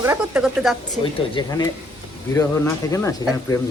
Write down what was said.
ঝগড়া করতে করতে যাচ্ছে। ওই তো, যেখানে বিরহ না থাকে না সেখানে প্রেম।